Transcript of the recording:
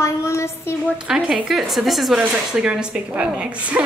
I want to see what. Okay, good. So this is what I was actually going to speak about next.